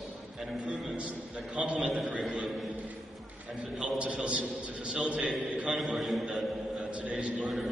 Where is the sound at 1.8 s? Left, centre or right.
Centre.